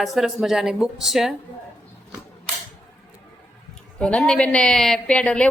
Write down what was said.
સરસ મજાની બુક છે. તો નંદનીબેનને પેડ લેવું.